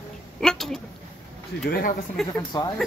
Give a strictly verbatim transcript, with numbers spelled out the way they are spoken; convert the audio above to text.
See, do they have this in a different size?